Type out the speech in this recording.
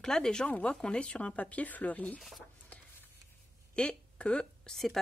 Donc là déjà on voit qu'on est sur un papier fleuri et que c'est pas